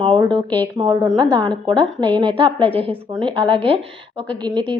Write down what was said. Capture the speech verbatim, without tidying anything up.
Mould, cake mould ఉన్న దానికి కూడా నెయ్యినైతే అప్లై చేసేసుకోండి. అలాగే ఒక గిన్నె తీసి.